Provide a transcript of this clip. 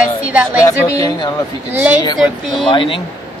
See that laser beam? I don't know if you can see it with the lighting.